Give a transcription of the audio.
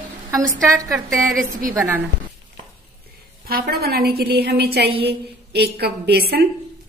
हम स्टार्ट करते हैं रेसिपी बनाना। फाफड़ा बनाने के लिए हमें चाहिए 1 कप बेसन।